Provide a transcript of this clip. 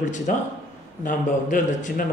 தான் நம்ம வந்து அந்த சின்ன.